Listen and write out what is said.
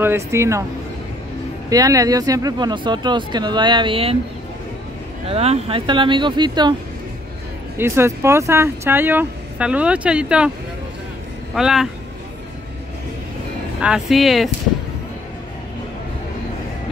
Destino. Pídanle a Dios siempre por nosotros, que nos vaya bien, ¿verdad? Ahí está el amigo Fito y su esposa, Chayo. Saludos, Chayito. Hola. Así es.